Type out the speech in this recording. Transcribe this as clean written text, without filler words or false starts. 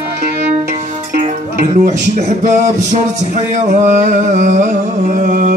من وحش الحباب صرت حيران.